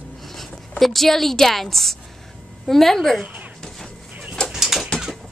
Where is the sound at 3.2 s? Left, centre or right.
Right.